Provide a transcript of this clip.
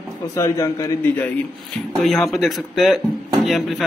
और सारी जानकारी दी जाएगी। तो यहाँ पर देख सकते हैं ये एम्पलीफायर।